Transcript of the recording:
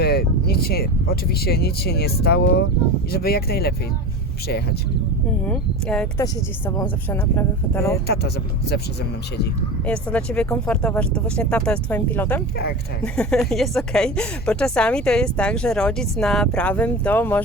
Oczywiście nic się nie stało i żeby jak najlepiej przyjechać. Mhm. Kto siedzi z tobą zawsze na prawym fotelu? Tata zawsze ze mną siedzi. Jest to dla ciebie komfortowe, że to właśnie tato jest twoim pilotem? Tak. Jest okej, bo czasami to jest tak, że rodzic na prawym to może